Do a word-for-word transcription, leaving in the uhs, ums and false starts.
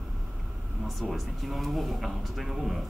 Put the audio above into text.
まあそうですね、昨日の午後、あ、一昨日の午後も。